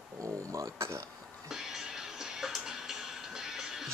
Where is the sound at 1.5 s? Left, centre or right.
Centre.